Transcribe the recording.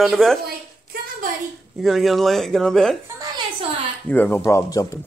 On the bed? Boy. Come on, buddy. You gonna get on the bed? Come on, Lancelot. You have no problem jumping.